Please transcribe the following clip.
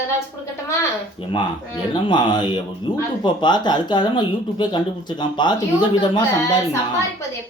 எதனாச்சும் கொடுக்கட்டுமா? ஏம்மா, என்னம்மா யூடியூப்பை பார்த்து, அதுக்காக தான் யூடியூப்பே கண்டுபிடிச்சிருக்கான். பார்த்து விதவிதமாக சம்பாதிம்மா. சம்பாதிப்பது.